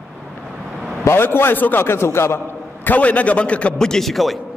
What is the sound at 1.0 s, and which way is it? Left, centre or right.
Speech, left.